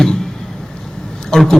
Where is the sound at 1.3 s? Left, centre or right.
Centre.